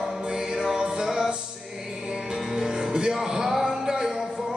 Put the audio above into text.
Weight all the same. With your hand or your voice.